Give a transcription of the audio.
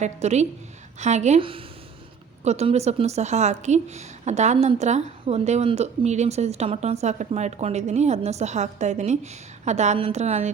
ತುರಿ ಹಾಗೆ ಕೊತ್ತಂಬರಿ ಸೊಪ್ಪನ್ನು ಸಹ ಹಾಕಿ, ಅದಾದ ನಂತರ ಒಂದೇ ಒಂದು ಮೀಡಿಯಮ್ ಸೈಜ್ ಟೊಮೊಟೊನ ಸಹ ಕಟ್ ಮಾಡಿ ಇಟ್ಕೊಂಡಿದ್ದೀನಿ, ಅದನ್ನು ಸಹ ಹಾಕ್ತಾಯಿದ್ದೀನಿ. ಅದಾದ ನಂತರ ನಾನು.